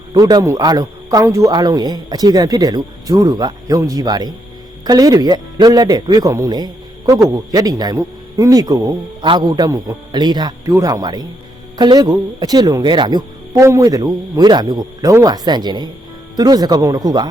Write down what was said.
တိုးတက်မှုအားလုံးကောင်းကျိုးအားလုံးရဲ့အခြေခံဖြစ်တယ်လို့ဂျူးတို့ကယုံကြည်ပါတယ်။ကလေးတွေရဲ့လွတ်လပ်တဲ့တွေးခေါ်မှုနဲ့ကိုယ့်ကိုယ်ကိုရပ်တည်နိုင်မှုမိမိကိုယ်ကိုအားကိုးတတ်မှုကိုအလေးထားပျိုးထောင်ပါတယ်။ကလေးကိုအချစ်လွန်ခဲ့တာမျိုးပိုးမွေးတယ်လို့မွေးတာမျိုးကိုလုံးဝဆန့်ကျင်တယ်။သူတို့စကားပုံတစ်ခုက။